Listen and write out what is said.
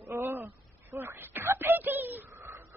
Oh. Wake up, Eddie.